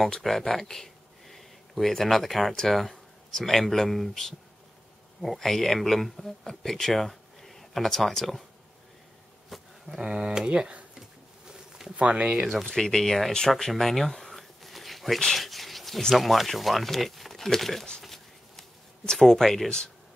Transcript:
Multiplayer pack with another character, some emblems, or a emblem, a picture, and a title. Yeah. And finally is obviously the instruction manual, which is not much of one. Look at this. It's 4 pages.